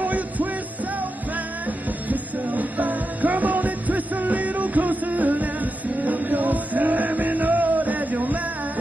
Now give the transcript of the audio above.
You twist so fine, twist so fine. Come on and twist a little closer now. Let me know that you're mine.